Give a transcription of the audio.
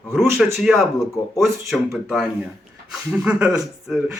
Груша чи яблуко? Ось в чому питання.